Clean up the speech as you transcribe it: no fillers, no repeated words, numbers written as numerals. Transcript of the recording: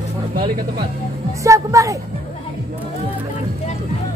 Kembali ke tempat. Siap kembali.